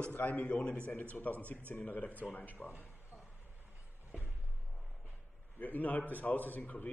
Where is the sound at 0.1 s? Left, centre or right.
Left.